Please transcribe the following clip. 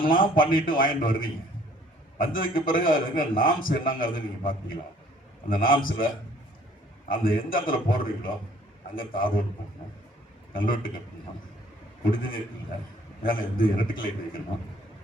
பண்ணிட்டு வாங்கிட்டு வர்றீங்க. வந்ததுக்கு பிறகு அதில் இருக்கிற நாம்ஸ் என்னங்கிறத நீங்கள் பார்த்தீங்களா? அந்த நாம்ஸில் அந்த எந்த இடத்துல போடுறீங்களோ அங்கே தார் ரோடு போடணும், கல்வெட்டு கட்டணும், குடிநீர் இல்லை, மேலே வந்து எலக்ட்ரிக் லைட் வைக்கணும்.